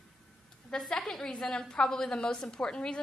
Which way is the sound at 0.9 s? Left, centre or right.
Centre.